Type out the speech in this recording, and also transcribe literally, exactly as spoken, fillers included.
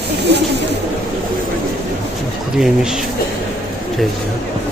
Kuru yemiş tezgahı.